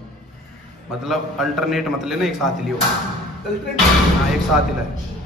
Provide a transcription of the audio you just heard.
मतलब अल्टरनेट मत लेना, एक साथ ही लियो। हाँ एक साथ ही ले।